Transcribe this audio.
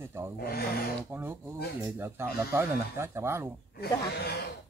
Trời qua mưa có nước ướt ướt vậy đợt sau đợt tới này nè trái chà bá luôn. Vậy đó hả?